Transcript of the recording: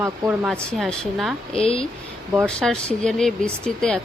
মাকড় মাছি আসে না। এই বর্ষার সিজনে বৃষ্টিতে।